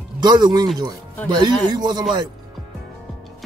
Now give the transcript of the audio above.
Go to the wing joint. But if you want some like.